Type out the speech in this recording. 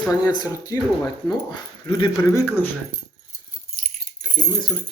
Нет сортувати, ну, люди привикли вже. І ми сортуємо.